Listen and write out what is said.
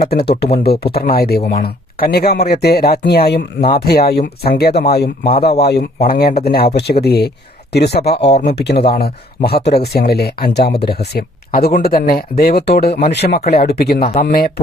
ത്തിന് തൊട്ടുമുൻപ് പുത്രനായ ദൈവമാണ്. കന്യകാമറിയത്തെ രാജ്ഞിയായും നാഥയായും സങ്കേതമായും മാതാവായും വണങ്ങേണ്ടതിന്റെ ആവശ്യകതയെ തിരുസഭ ഓർമ്മിപ്പിക്കുന്നതാണ് മഹത്വരഹസ്യങ്ങളിലെ അഞ്ചാമത് രഹസ്യം. അതുകൊണ്ട് തന്നെ ദൈവത്തോട് മനുഷ്യമക്കളെ അടുപ്പിക്കുന്ന നമ്മെ